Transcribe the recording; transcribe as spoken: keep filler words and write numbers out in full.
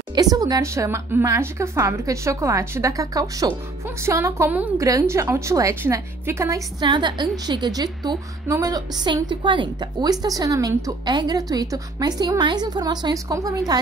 Esse lugar chama Mágica Fábrica de Chocolate da Cacau Show. Funciona como um grande outlet, né? Fica na estrada antiga de Itu, número cento e quarenta. O estacionamento é gratuito, mas tem mais informações complementares.